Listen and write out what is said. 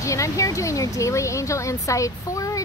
And I'm here doing your daily angel insight for